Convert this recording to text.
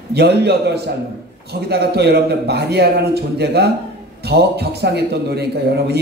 18살로. 거기다가 또 여러분들 마리아라는 존재가 더 격상했던 노래니까 여러분이.